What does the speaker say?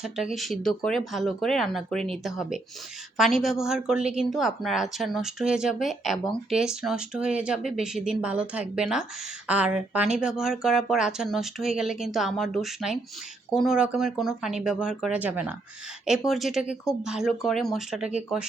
আচারটাকে সিদ্ধ করে ভালো করে রান্না করে নিতে হবে। পানি ব্যবহার করলে কিন্তু আপনার আচার নষ্ট হয়ে যাবে এবং টেস্ট নষ্ট হয়ে যাবে, বেশি দিন ভালো থাকবে না। আর পানি ব্যবহার করার পর আচার নষ্ট হয়ে গেলে কিন্তু আমার দোষ নাই, কোনো রকমের কোনো পানি ব্যবহার করা যাবে না। এরপর যেটাকে খুব ভালো করে মশলাটাকে কষ।